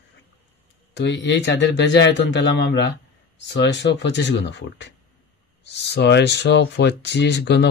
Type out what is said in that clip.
তো এই ছাদের ভেজা আয়তন পেলাম আমরা 625 ঘনফুট। 625 ঘন।